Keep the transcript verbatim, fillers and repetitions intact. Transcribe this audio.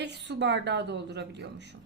Beş su bardağı doldurabiliyormuşum.